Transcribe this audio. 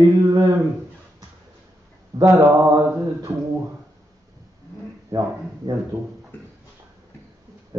Vil være to, ja, jenter.